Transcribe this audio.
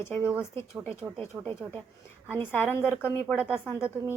व्यवस्थित छोट्या छोट्या छोट्या छोट्या. आणि सारण जर कमी पडत असेल तर तुम्ही.